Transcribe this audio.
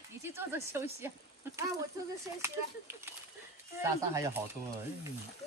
你去坐着休息。啊，我坐着休息了。山上还有好多。